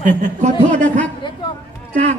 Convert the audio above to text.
ขอโทษนะครับ จ้าง